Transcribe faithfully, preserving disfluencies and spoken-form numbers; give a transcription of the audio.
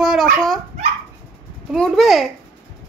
রফা, তুমি উঠবে?